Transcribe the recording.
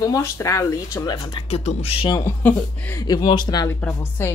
Vou mostrar ali, deixa eu me levantar aqui, eu tô no chão. Eu vou mostrar ali pra vocês.